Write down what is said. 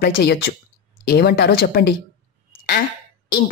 చేయొచ్చు. ఏమంటారో చెప్పండి.